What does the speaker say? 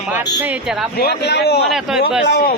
પાંચ નહીં, અત્યારે આપણે મળે તોય બસ.